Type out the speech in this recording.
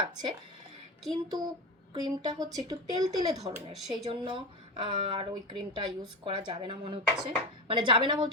লাগছে, কিন্তু ক্রিমটা হচ্ছে একটু তেলতেলে ধরনের, সেই জন্য আর ওই ক্রিমটা ইউজ করা যাবে না মনে হচ্ছে, মানে যাবে না বলতে।